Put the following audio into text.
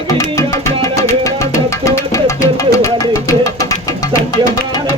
பாடகனா தத்துவத்தை சொல்லுவானுங்க. சத்தியமான.